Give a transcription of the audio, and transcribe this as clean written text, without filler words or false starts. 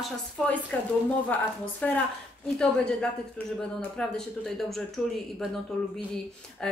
Nasza swojska, domowa atmosfera i to będzie dla tych, którzy będą naprawdę się tutaj dobrze czuli i będą to lubili.